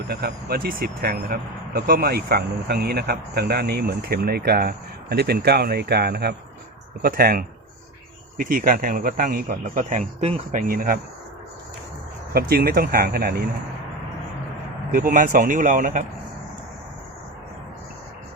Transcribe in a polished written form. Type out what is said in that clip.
นะครับ วันที่ 10 แทงนะครับ แล้วก็มาอีกฝั่งหนึ่งทางนี้นะครับ ทางด้านนี้เหมือนเข็มนาฬิกา อันนี้เป็น9นาฬิกานะครับ แล้วก็แทง วิธีการแทงเราก็ตั้งนี้ก่อน แล้วก็แทงตึ้งเข้าไปอย่างนี้นะครับ ความจริงไม่ต้องห่างขนาดนี้นะครับ คือประมาณ 2 นิ้วเรานะครับ